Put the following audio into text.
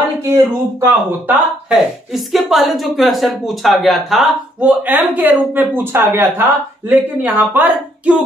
के रूप का होता है। इसके पहले जो क्वेश्चन पूछा गया था वो m के रूप में पूछा गया था, लेकिन यहां पर q।